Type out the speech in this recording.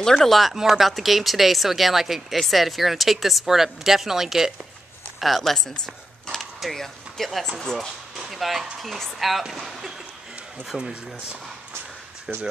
Learned a lot more about the game today. So again, like I said, if you're going to take this sport up, definitely get lessons. There you go. Get lessons. Well, Bye. Peace out. I'll film these guys. These guys are